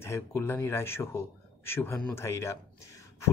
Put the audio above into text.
বিধায়ক কল্যাণী রায় সহ শুভানুধ্যায়ীরা।